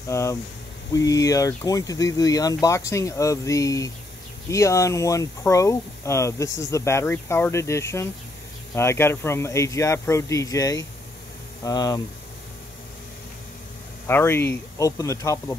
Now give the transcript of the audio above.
We are going to do the unboxing of the EON1 Pro. This is the battery powered edition. I got it from AGI Pro DJ. I already opened the top of the